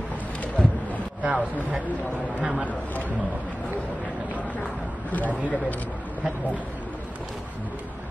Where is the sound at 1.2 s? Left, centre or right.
Right.